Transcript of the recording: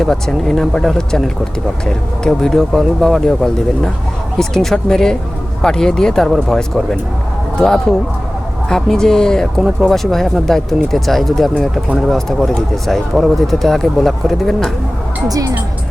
পাচ্ছেন এই নাম্বারটা হলো চ্যানেল কর্তৃপক্ষের। কেউ ভিডিও কল বা অডিও কল দিবেন না, স্ক্রিনশট মেরে পাঠিয়ে দিয়ে তারপর ভয়েস করবেন। তো আপু, আপনি যে কোনো প্রবাসী ভাই আপনার দায়িত্ব নিতে চায়, যদি আপনাকে একটা ফোনের ব্যবস্থা করে দিতে চাই, পরবর্তীতে তাকে ব্লক করে দিবেন না? জি না।